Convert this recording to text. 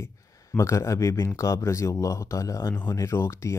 मगर अबी बिन काब रज़ी अल्लाह ताला अन्हु ने रोक दिया।